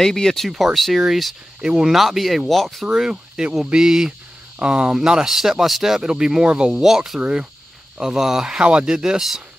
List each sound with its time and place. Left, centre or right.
0.0 s speech: centre
1.6 s speech: centre
2.9 s speech: centre
6.7 s speech: centre
7.2 s speech: centre